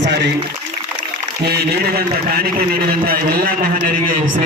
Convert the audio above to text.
ಸಾರಿ ಈ ನೀಡಿದಂತ ಕಾಣಿಕೆ ನೀಡಿದಂತ ಎಲ್ಲ ಮಹನೀಯರಿಗೆ ಶ್ರೀ.